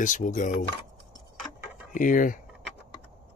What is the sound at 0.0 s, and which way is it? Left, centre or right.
Speech, left.